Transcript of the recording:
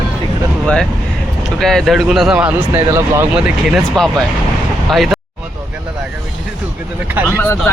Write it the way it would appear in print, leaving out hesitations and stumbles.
तिकडं उभा आहे. तो काय धडगुणाचा माणूस नाही, त्याला ब्लॉगमध्ये घेणंच पाप आहे. हा इथं दोघांना जागा भेटली, दोघं जण खाली.